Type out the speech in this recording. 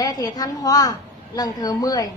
Lê Thị Thanh Hoa lần thứ 10.